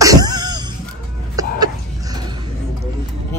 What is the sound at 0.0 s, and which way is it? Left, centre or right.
Music, centre.